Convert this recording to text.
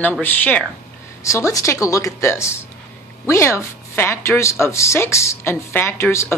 Numbers share. So let's take a look at this. We have factors of 6 and factors of